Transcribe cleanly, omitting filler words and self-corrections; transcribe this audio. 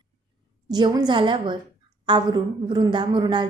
जेवून झाल्यावर आवरून वृंदा मृणाल.